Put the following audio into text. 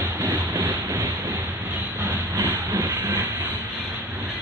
(no speech)